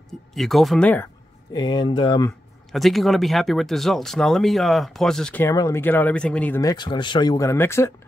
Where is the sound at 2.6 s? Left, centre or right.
Centre.